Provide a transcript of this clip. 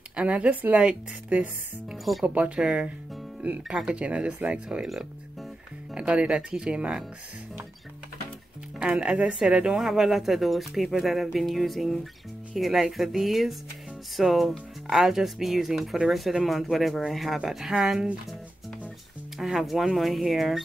And I just liked this cocoa butter packaging. I just liked how it looked. I got it at TJMaxx. And as I said, I don't have a lot of those paper that I've been using here, like for these. So I'll just be using for the rest of the month whatever I have at hand. I have one more here.